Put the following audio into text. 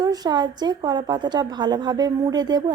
সাহায্যে কলা পাতাটা ভালোভাবে মুড়ে দেব।